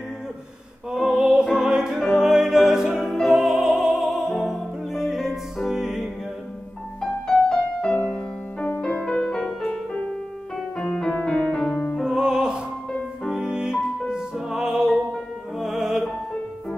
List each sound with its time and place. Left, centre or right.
0.9 s music: centre
7.0 s music: centre
10.8 s music: centre
12.0 s music: centre